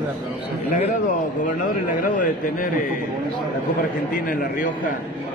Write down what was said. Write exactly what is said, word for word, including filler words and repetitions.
El agrado, gobernador, el agrado de tener eh, la Copa Argentina en La Rioja.